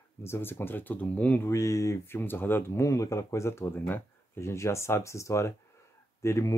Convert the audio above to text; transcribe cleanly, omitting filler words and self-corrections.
Museu você encontrar todo mundo e filmes ao redor do mundo, aquela coisa toda, né? Que a gente já sabe essa história dele.